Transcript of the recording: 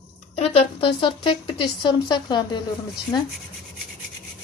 Evet arkadaşlar, tek bir diş sarımsak rendeliyorum içine.